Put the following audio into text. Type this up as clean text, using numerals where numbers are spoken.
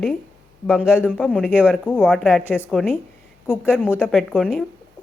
బంగాళదుంప మునిగే వరకు వాటర్ యాడ్ చేసుకొని కుక్కర్ మూత పెట్టుకొని.